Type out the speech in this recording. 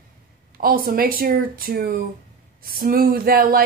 Also, make sure to smooth that like.